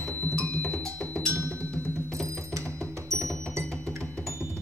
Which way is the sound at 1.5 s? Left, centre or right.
Left.